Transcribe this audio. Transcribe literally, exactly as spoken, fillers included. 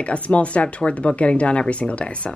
A small step toward the book getting done every single day. So.